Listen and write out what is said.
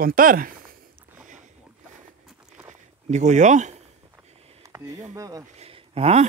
Contar. Digo yo. Sí, hombre. Ah.